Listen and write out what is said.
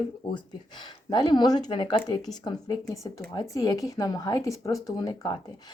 Успіх. Далі можуть виникати якісь конфліктні ситуації, яких намагайтесь просто уникати.